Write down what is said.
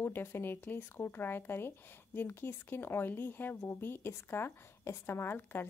Definitely इसको try करें। जिनकी स्किन ऑयली है वो भी इसका इस्तेमाल कर।